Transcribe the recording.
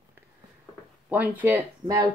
Bhain sé meabh.